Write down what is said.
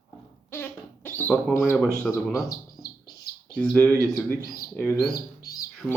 Bakmamaya başladı buna. Biz de eve getirdik. Evde şu.